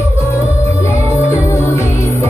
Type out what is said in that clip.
Let's do it.